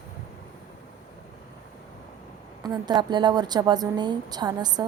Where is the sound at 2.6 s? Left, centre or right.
Centre.